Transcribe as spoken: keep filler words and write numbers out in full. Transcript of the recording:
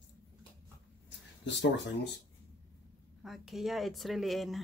To store things. Okay, yeah, it's really in.